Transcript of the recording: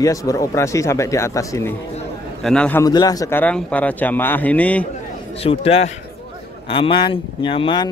Yes, beroperasi sampai di atas ini. Dan alhamdulillah sekarang para jamaah ini sudah aman, nyaman.